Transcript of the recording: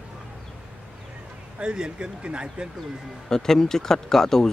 Ai lian ken kinai pian to le. A themchik khat kah tou.